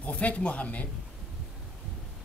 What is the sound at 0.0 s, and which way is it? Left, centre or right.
Speech, left.